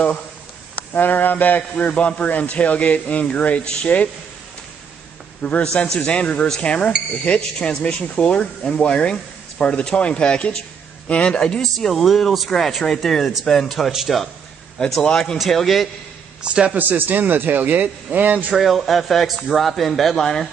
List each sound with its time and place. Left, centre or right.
0.9 s speech: left
5.4 s speech: left
11.6 s speech: centre
15.0 s speech: centre
15.3 s speech: centre
16.4 s a man's voice: right
16.7 s a man's voice: right
18.5 s speech: centre